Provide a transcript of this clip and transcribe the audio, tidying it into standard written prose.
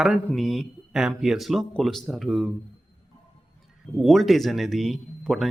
కరెంట్ని యాంపియర్స్లో కొలుస్తారు. వోల్టేజ్ అనేది.